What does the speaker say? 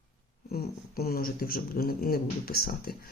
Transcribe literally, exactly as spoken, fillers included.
Помножити вже буду, не, не буду писати.